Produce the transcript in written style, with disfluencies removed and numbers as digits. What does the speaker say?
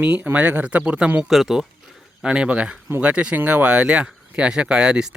मी माझ्या घरचा पुरता मूग करतो आणि हे बघा, मुगाच्या शेंगा वाळल्या की अशा काळ्या दिसतात.